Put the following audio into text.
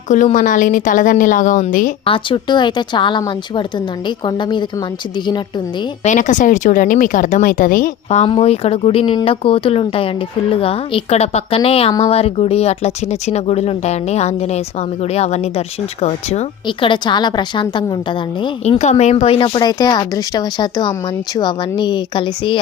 కులు మనాలిని తలదన్నిలాగా ఉంది. ఆ చుట్టూ అయితే చాలా మంచు పడుతుందండి. కొండ మీదకి మంచు దిగినట్టుంది. వెనక సైడ్ చూడండి, మీకు అర్థమైతది. వామ్మో, ఇక్కడ గుడి నిండా కోతులు ఉంటాయండి ఫుల్ గా. ఇక్కడ పక్కనే అమ్మవారి గుడి, అట్లా చిన్న చిన్న గుడులు ఉంటాయండి. ఆంజనేయ స్వామి గుడి, అవన్నీ దర్శించుకోవచ్చు. ఇక్కడ చాలా ప్రశాంతంగా ఉంటదండి. ఇంకా మేము పోయినప్పుడు అయితే అదృష్టవశాత్తు ఆ మంచు అవన్నీ కలిసి.